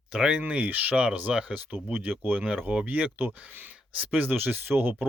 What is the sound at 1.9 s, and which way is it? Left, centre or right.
Speech, right.